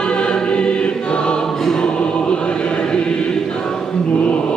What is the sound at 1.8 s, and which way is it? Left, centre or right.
Choir, left.